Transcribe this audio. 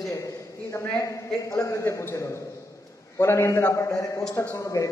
છે એ તમને એક અલગ રીતે પૂછેલો છે. ઓલાની અંદર આપણે ડાયરેક્ટ કોષ્ટક સ્વરૂપે.